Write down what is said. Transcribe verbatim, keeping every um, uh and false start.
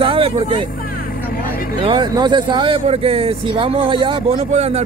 Sabe porque no, no se sabe porque si vamos allá, vos no podés andar.